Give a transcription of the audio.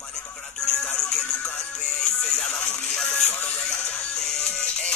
पकड़ा तुझे दारू के दुकान पे, इससे ज्यादा बोलूंगा तो शॉर्ट हो जाएगा, जान दे।